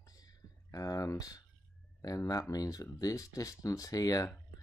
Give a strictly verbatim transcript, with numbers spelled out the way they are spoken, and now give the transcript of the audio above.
And then that means that this distance here